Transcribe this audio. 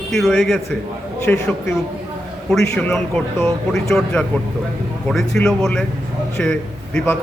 রয়ে গেছে, সেই শক্তির পরিশীলন করত, পরিচর্যা করত, করেছিল বলে সে দীপা।